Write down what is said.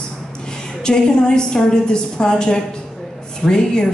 Jake and I started this project 3 years.